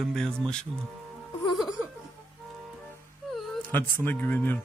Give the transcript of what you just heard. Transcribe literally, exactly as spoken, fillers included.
Bembeyaz maşallah. Hadi sana güveniyorum.